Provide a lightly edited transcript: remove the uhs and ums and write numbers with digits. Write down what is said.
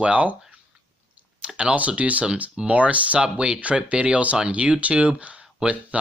Well. And also do some more subway trip videos on YouTube with